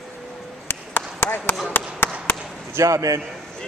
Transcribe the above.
All right, Julio. Good job, man.